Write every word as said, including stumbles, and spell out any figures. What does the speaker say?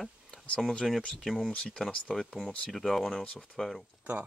A samozřejmě předtím ho musíte nastavit pomocí dodávaného softwaru. Tak.